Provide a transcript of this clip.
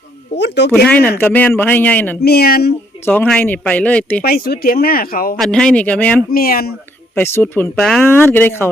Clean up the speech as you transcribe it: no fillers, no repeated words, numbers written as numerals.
พูนตก พุ่นให้นั่นก็แม่นบ่ให้ใหญ่นั่น แม่น สองให้นี่ไปเลยติ ไปสุดเถียงหน้าเขา อันให้นี่ก็แม่น แม่น ไปสุดผุนปาดก็ได้เข้า